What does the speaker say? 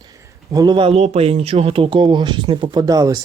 Голова лопає, нічого толкового щось не попадалося.